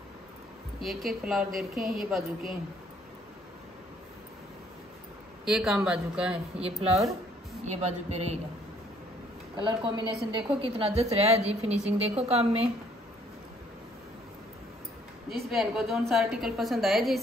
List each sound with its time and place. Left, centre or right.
0.7 s a woman's voice: centre
5.4 s a woman's voice: centre
6.6 s a woman's voice: right
9.6 s a woman's voice: centre
15.2 s a woman's voice: centre